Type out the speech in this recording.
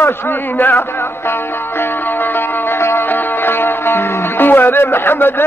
نينه. وري محمد.